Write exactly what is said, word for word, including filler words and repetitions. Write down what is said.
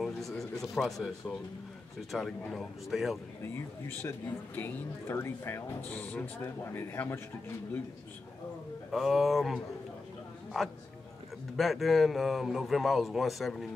It's, it's, it's a process, so just try to, you know, stay healthy. Now you, you said you've gained thirty pounds mm-hmm. since then. I mean, how much did you lose? Um, I back then, um, November, I was one seventy.